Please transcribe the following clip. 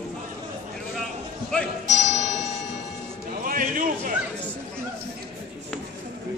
Давай, Илюха!